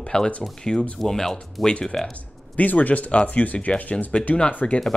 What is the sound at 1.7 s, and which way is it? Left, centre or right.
Speech, left.